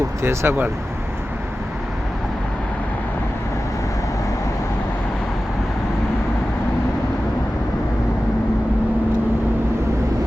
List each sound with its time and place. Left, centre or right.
0.2 s speech: right